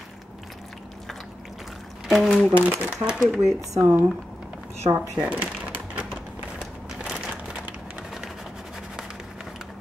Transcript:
And you're going to top it with some sharp cheddar.